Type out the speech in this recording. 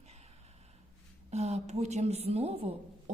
Потім знову.